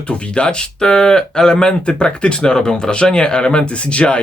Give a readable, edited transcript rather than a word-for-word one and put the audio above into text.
Tu widać. Te elementy praktyczne robią wrażenie, elementy CGI.